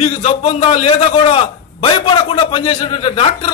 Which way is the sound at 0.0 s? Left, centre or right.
Left.